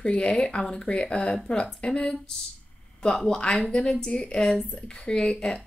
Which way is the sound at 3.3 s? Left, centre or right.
Left.